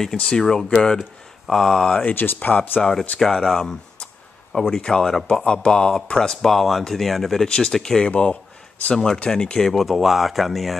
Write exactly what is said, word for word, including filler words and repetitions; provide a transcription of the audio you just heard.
You can see real good. Uh, it just pops out. It's got, um, a, what do you call it, a, a ball, a press ball onto the end of it. It's just a cable, similar to any cable with a lock on the end.